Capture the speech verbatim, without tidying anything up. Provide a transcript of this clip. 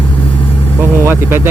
บ่ฮู้ว่าสิเป็น